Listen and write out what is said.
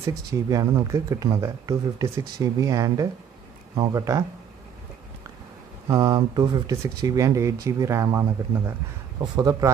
6 GB ആണ് നമുക്ക് കിട്ടുന്നത്. 256 GB and, നോക്കട്ടെ, 256 GB and 8 GB റാമാണ് കിട്ടുന്നത്. അപ്പോൾ ഫോർ the